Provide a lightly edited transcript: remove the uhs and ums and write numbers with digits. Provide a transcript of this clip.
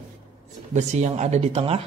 Besi yang ada di tengah.